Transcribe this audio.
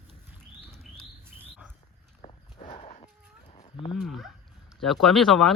อย่ากวนพี่สมหวัง